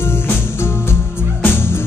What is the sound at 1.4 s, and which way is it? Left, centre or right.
Music, left.